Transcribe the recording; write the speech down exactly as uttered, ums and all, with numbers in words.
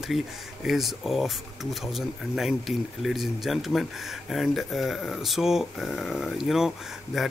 Three is of two thousand nineteen, ladies and gentlemen. And uh, so uh, you know that.